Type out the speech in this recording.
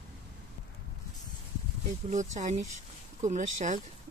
এগুলো চাইনিজ কুমড়ার শাক।